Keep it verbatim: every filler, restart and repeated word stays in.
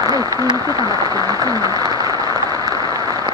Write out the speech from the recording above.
内心非常的平静。